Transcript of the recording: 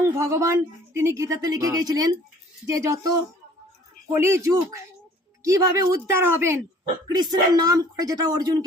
ভগবান তিনি গীতাতে লিখে গিয়েছিলেন যে যত কলি যুগ কিভাবে উদ্ধার হবেন কৃষ্ণের নাম করে, যেটা অর্জুনকে।